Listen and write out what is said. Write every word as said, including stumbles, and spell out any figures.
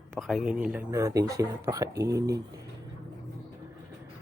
Pakainin lang natin sila, pakainin.